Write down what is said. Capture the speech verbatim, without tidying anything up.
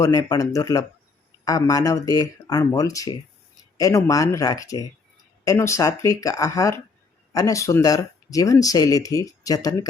ને પણ દુર્લભ આ માનવ દેહ અણમોલ છે. એનું માન રાખજે. એનું સાત્વિક આહાર અને સુંદર જીવનશૈલીથી જતન.